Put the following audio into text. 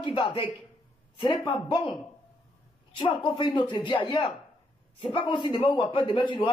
Qui va avec. Ce n'est pas bon. Tu vas encore faire une autre vie ailleurs. C'est pas comme si demain ou après demain tu n'auras.